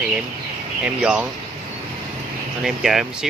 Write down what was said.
Thì em dọn, anh em chờ em xíu.